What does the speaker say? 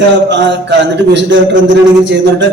എന്നിട്ട് music director എന്തിനാണെങ്കിലും ചെയ്യുന്നുണ്ട്.